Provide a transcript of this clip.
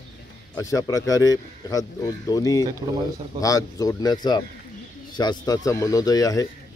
अशा प्रकारे हा दोन्ही भाग जोडण्याचा शासनाचा मनोदय आहे.